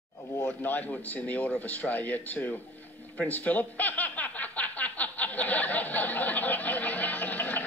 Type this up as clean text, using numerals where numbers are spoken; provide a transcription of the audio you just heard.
Award knighthoods in the Order of Australia to Prince Philip.